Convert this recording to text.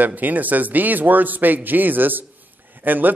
17, it says, "These words spake Jesus, and lifted